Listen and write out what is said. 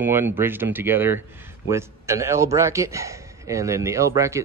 One, bridged them together with an L bracket, and then the L bracket.